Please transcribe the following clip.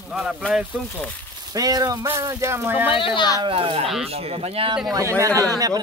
No, a la playa del Tunco. Pero bueno, llegamos allá, que bla, bla, bla. Nos bañamos, ahí me